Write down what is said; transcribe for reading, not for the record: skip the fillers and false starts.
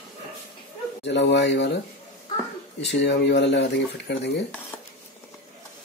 जला हुआ है ये वाला, इसी जगह हम ये वाला लगा देंगे, फिट कर देंगे।